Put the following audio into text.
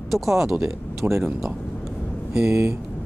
トカードで取れるんだ。へえ。